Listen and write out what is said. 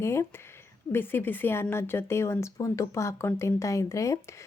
ಬಿಸಿ ಬಿಸಿ ಅನ್ನದ ಜೊತೆ ಒಂದು ಸ್ಪೂನ್ ತುಪ್ಪ ಹಾಕ್ಕೊಂಡು ತಿಂತಾಯಿದ್ರೆ.